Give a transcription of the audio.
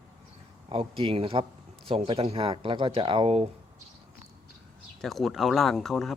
เอากิ่งนะครับ ส่งไปต่างหากแล้วก็จะ ขูดเอารากเขานะครับ